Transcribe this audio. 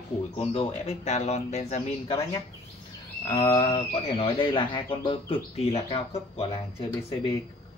Củi Condo FX Talon Benjamin các bác nhé. Có thể nói đây là hai con bơ cực kỳ là cao cấp của làng chơi BCB.